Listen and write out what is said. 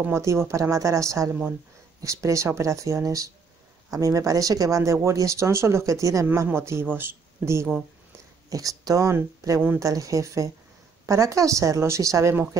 Motivos para matar a Salmon, expresa Operaciones. A mí me parece que Van de Wall y Stone son los que tienen más motivos, digo. Stone, pregunta el jefe, ¿para qué hacerlo si sabemos que